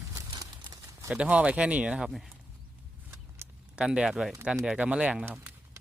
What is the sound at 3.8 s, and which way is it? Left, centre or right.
Speech, centre.